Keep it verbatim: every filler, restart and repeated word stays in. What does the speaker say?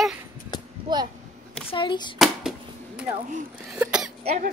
What? Sardi's? No.